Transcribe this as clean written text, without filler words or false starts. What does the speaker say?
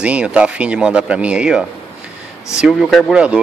Tá afim de mandar pra mim aí, ó. Silvio Carburador.